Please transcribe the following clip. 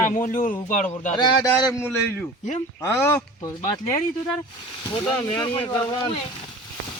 આ મોલ્યું ઉપાડો પડતા. અરે આ ડાયરેક્ટ હું લઈ લ્યું. એમ? હા. તો બાત લેરી તું તારે. ખોટા મેણીએ કરવાના.